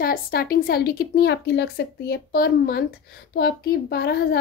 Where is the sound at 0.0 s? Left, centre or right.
Left.